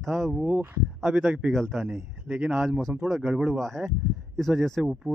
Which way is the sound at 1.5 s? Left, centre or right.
Centre.